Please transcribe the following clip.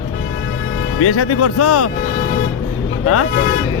বিয়ে শাদী করছো? হ্যাঁ।